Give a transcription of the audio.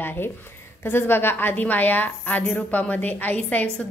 आहे. तसंच बघा आदिमाया आदिरूपामध्ये आईसाहेब सुद्धा.